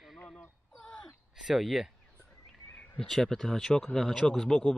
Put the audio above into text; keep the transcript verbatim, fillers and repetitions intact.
Все, є. Відчепити гачок. Да, гачок збоку.